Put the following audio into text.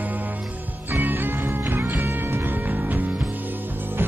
(no speech)